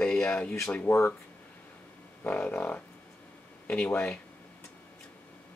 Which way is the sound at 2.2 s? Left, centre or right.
Centre.